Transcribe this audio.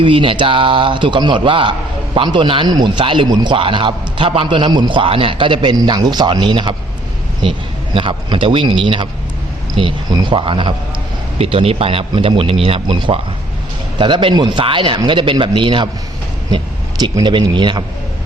เนี่ยจะถูกกำหนดว่าปั๊มตัวนั้นหมุนซ้ายหรือหมุนขวานะครับ ถ้าปั๊มตัวนั้นหมุนขวาเนี่ยก็จะเป็นดังลูกศรนี้นะครับ นี่นะครับ มันจะวิ่งอย่างนี้นะครับ นี่หมุนขวานะครับ ปิดตัวนี้ไปนะครับ มันจะหมุนอย่างนี้นะครับ หมุนขวา แต่ถ้าเป็นหมุนซ้ายเนี่ยมันก็จะเป็นแบบนี้นะครับ เนี่ยจิกมันจะเป็นอย่างนี้นะครับ